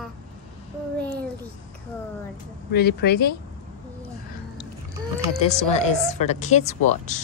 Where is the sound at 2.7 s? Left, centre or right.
Left.